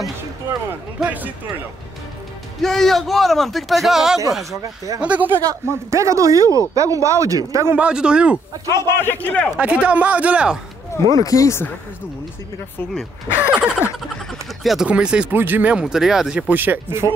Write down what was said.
Extintor, mano. Não tem extintor, Léo. E aí agora, mano? Tem que pegar água. Terra, joga terra. Não tem como pegar. Mano, pega do rio. Pega um balde. Pega um balde do rio. Aqui o balde aqui, Léo. Aqui tem um balde, Léo. Mano, que isso? Melhor coisa do mundo, isso tem que pegar fogo mesmo. Viado, eu comecei a explodir mesmo, tá ligado? Tipo,